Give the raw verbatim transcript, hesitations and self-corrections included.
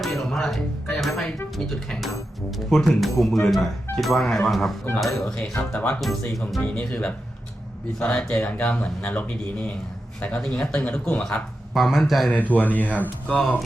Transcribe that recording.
มีอารมณ์เท่าไหร่ก็ยังไม่ค่อยมีจุดแข็งครับ พูดถึงกลุ่มอื่นหน่อย คิดว่าไงบ้างครับ กลุ่มเราก็ถือโอเคครับ แต่ว่ากลุ่ม C กลุ่ม D นี่คือแบบก็ได้เจอกันก็เหมือนนรกดีๆนี่เองครับแต่ก็จริงๆก็ตึงกันทุกกลุ่มอะครับ ความมั่นใจในทัวร์นี้ครับ ก็